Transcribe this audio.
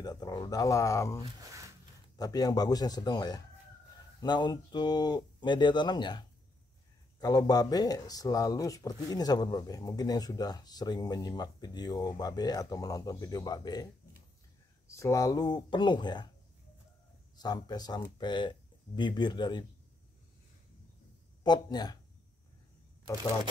Tidak terlalu dalam, tapi yang bagus yang sedang lah ya. Nah, untuk media tanamnya, kalau Babe selalu seperti ini sahabat Babe. Mungkin yang sudah sering menyimak video Babe atau menonton video Babe, selalu penuh ya, sampai-sampai bibir dari potnya. Rata-rata.